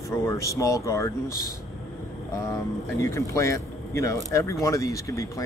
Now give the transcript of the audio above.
For small gardens. And you can plant, you know, every one of these can be planted.